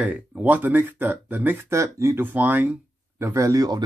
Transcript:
Okay, what's the next step? The next step, you need to find the value of the